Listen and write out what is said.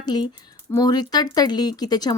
टाकली, मोहरी तडतडली की त्याच्या.